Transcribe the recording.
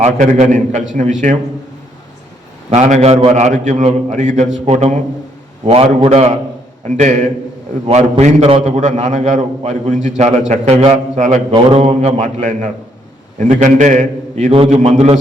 ఆఖరిగా నేను కలిసిన విషయం నాన్నగారు వారి ఆరోగ్యంలో అడిగి తెలుసుకోవటము, వారు కూడా అంటే వారు పోయిన తర్వాత కూడా నాన్నగారు వారి గురించి చాలా చక్కగా చాలా గౌరవంగా మాట్లాడినారు. ఎందుకంటే ఈరోజు మందుల.